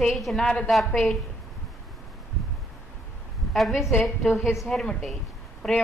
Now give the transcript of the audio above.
Sage Narada paid a visit to his hermitage.